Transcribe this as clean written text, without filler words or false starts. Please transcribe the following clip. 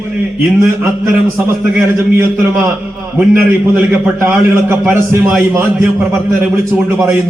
ഇന്ന് അത്തരം സമസ്ത കേരള ജംഇയ്യത്തുൽ ഉലമ മുന്നറിയിപ്പ് നൽകപ്പെട്ട ആളുകളൊക്കെ പരസ്യമായി മാധ്യമ പ്രവർത്തകരെ വിളിച്ചുകൊണ്ട് പറയുന്നു.